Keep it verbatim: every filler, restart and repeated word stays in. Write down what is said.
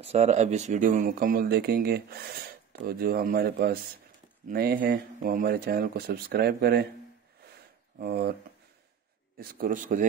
सारा अब इस वीडियो में मुकम्मल देखेंगे। तो जो हमारे पास नए हैं वो हमारे चैनल को सब्सक्राइब करें और इस कोर्स को देख।